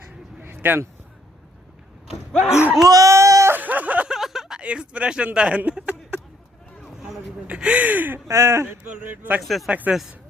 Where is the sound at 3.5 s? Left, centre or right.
Right.